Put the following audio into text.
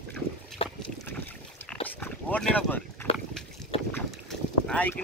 ஓடினா பாரு நாய்க்கு.